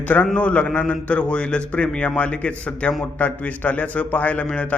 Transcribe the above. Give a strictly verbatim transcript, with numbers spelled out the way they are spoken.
मित्रांनो, लग्नानंतर होईलच प्रेम या मालिकेत सध्या मोठा ट्विस्ट आल्याचं पाहायला मिळत.